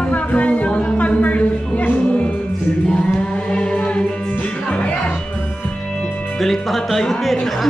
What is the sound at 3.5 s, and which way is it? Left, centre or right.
Music, centre.